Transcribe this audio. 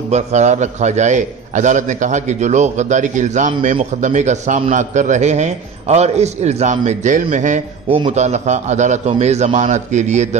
बरकरार रखा जाए। अदालत ने कहा कि जो लोग गद्दारी के इल्ज़ाम में मुकदमे का सामना कर रहे हैं और इस इल्ज़ाम में जेल में हैं, वो मुतल्लिका अदालतों में ज़मानत के लिए।